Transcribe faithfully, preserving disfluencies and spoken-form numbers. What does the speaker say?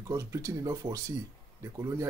Because Britain did not foresee the colonial.